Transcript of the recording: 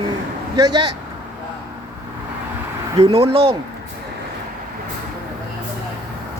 เยอะแยะ อยู่นู้นโล่ง